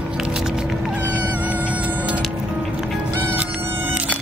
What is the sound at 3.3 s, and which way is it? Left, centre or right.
Music, right.